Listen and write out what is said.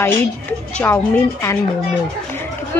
Fried chowmein and momo.